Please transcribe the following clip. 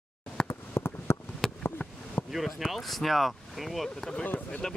Юра снял? Снял. Ну вот, это Быков. Это